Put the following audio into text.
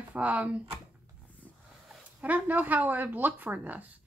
I don't know how I would look for this.